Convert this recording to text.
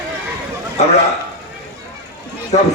আমরা সব।